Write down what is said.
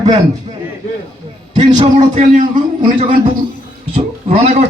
রাখবেন। 300 মোটরসাইকেল নিয়ে উনি যখন রওনা।